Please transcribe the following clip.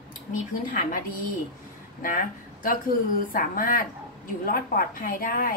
มีพื้นฐานมาดีนะก็คือสามารถอยู่รอดปลอดภัยได้